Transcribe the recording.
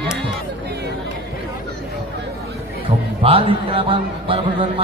Kembali ke lapangan para penonton.